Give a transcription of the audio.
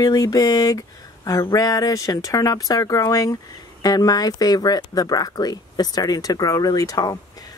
Really big. Our radish and turnips are growing, and my favorite, the broccoli, is starting to grow really tall.